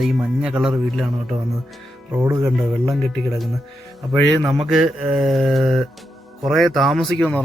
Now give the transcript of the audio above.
ഈ മഞ്ഞ കളർ വീട്ടിലാണ് കേട്ടോ വന്നത്. റോഡ് കണ്ടോ, വെള്ളം കെട്ടി കിടക്കുന്നത്. അപ്പോഴേ നമുക്ക് കുറേ താമസിക്കുമെന്ന്.